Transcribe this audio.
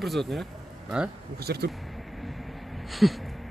Ні? А? Хоч Артур.